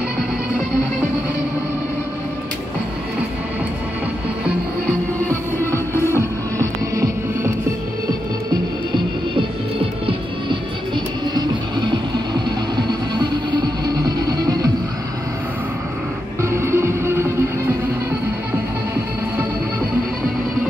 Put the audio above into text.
(no speech)